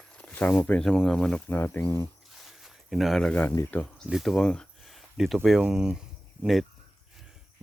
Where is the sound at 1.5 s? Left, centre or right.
Left.